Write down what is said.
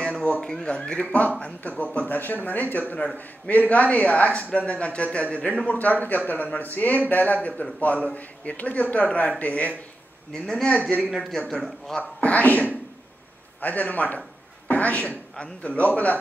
ఓ king Agrippa, అంత గొప్ప దర్శనం అని చెప్తున్నాడు. మీరు కానీ యాక్ట్స్ గ్రంథం కానీ చదివితే అది 2-3 సార్లు చెప్తాడు అనమాట. సేమ్ డైలాగ్ చెప్తాడు పాలు. ఎట్లా చెప్తాడు రా అంటే నిన్ననే అది జరిగినట్టు చెప్తాడు. ఆ ప్యాషన్ అదనమాట, ప్యాషన్ అంత లోపల.